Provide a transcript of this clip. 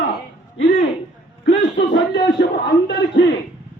ఇది క్రీస్తు సందేశం అందరికీ.